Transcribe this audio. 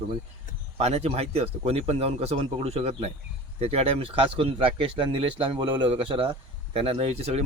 म्हणजे पाण्याची माहिती असते, कोणी पण जाऊन कसं पण पकडू शकत नाही. त्याच्याकडे आम्ही खास करून राकेशला, निलेशला आम्ही बोलवलं होतं. कशाला? त्यांना नळीची सगळी.